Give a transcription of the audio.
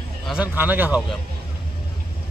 हाँ सर, खाना क्या खाओगे आप?